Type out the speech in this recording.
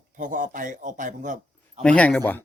พอเขาเอาไปผมก็เอา ไม่แห้งเลยบ่